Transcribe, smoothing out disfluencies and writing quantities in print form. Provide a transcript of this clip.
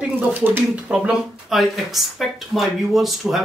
The 14th problem, I expect my viewers to have